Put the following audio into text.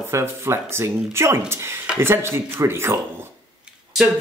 Flexing joint. It's actually pretty cool. So